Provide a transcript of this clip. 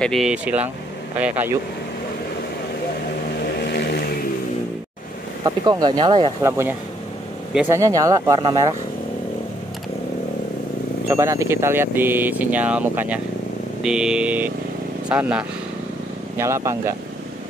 Disilang pakai kayu. Tapi kok nggak nyala ya lampunya? Biasanya nyala warna merah. Coba nanti kita lihat di sinyal mukanya di sana, nyala apa enggak.